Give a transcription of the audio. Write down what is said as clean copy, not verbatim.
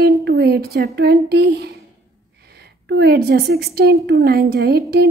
2 8 जा 20, 2 8 जा 16, 2 9 जा 18।